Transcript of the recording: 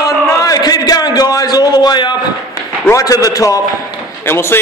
Oh no, keep going guys, all the way up, right to the top, and we'll see.